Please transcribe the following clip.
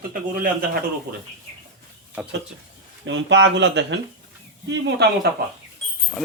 প্রত্যেকটা গরু ল্যাঞ্জার হাঁটুর উপরে। আচ্ছা আচ্ছা। এবং পা গুলা দেখেন কি মোটা মোটা পা। মানে।